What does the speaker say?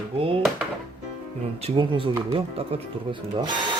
그리고 이런 진공청소기로요 닦아주도록 하겠습니다.